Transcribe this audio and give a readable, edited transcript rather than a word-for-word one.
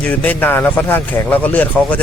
ยืนได้นานแล้วค่อนข้างแข็งแล้วก็เลือดเขาก็จะ